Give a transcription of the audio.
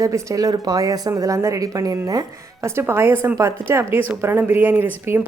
பஞ்சாபி ஸ்டைலில் ஒரு பாயாசம் இதெல்லாம் தான் ரெடி பண்ணியிருந்தேன். ஃபஸ்ட்டு பாயாசம் பார்த்துட்டு அப்படியே சூப்பரான பிரியாணி ரெசிபியும்.